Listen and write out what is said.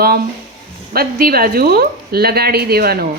ગમ બધી બાજુ લગાડી દેવાનો.